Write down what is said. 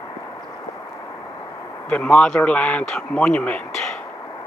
The Motherland Monument.